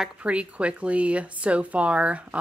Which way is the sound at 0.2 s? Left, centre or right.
Centre.